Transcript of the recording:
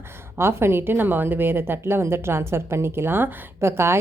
Of பண்ணிவிட்டு நம்ம வந்து வேறு தட்டில் வந்து ட்ரான்ஸ்ஃபர் பண்ணிக்கலாம். இப்போ காய்.